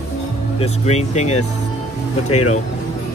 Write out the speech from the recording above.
This green thing is potato.